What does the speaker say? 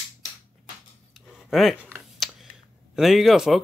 Alright. And there you go, folks.